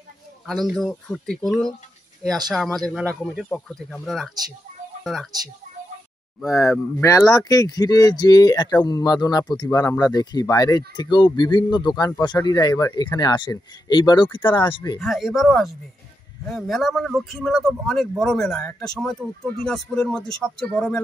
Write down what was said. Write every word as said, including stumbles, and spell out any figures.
আনন্দ ফুর্তি করুন, এই আশা আমাদের মেলা কমিটির পক্ষ থেকে আমরা রাখছি রাখছি। মেলাকে ঘিরে যে একটা উন্মাদনা প্রতিবার আমরা দেখি, বাইরে থেকেও বিভিন্ন দোকান পসারীরা এবার এখানে আসেন, এইবারও কি তারা আসবে? হ্যাঁ, এবারও আসবে। হ্যাঁ, মেলা মানে লক্ষ্মী মেলা তো অনেক বড় মেলা। একটা সময় তো উত্তর দিনাজপুরের মধ্যে সবচেয়ে বড় মেলা।